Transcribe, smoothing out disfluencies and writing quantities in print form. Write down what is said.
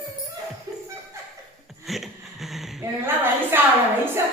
எனக்கெல்லாம் வயசாகல, வயசா.